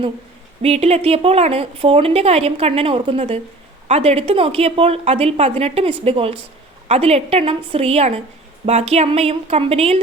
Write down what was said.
വീട്ടിലെത്തിയപ്പോഴാണ് ഫോണിന്റെ കാര്യം കണ്ണൻ ഓർക്കുന്നത്. അതെടുത്തു നോക്കിയപ്പോൾ അതിൽ 18 മിസ്ഡ് കോൾസ്. അതിൽ 8 എണ്ണം ശ്രീയാണ്. ബാക്കി അമ്മയും കമ്പനിയിൽ.